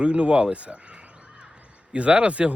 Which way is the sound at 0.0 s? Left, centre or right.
Right.